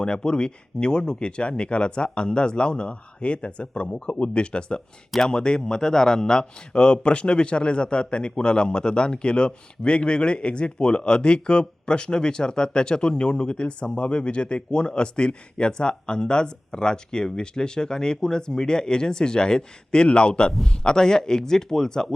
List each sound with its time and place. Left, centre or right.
0.0 s a man's voice: left